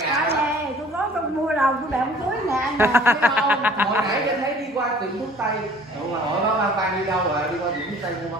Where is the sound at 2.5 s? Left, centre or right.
Centre.